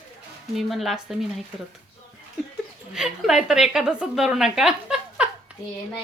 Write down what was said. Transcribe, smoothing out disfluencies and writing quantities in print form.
मी म्हणलं असतं मी नाही करत, नाहीतर एखादंच धरू नका. ते नाही.